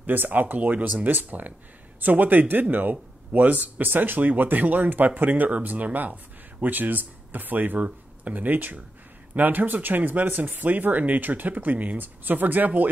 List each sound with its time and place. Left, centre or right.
0.0 s speech: right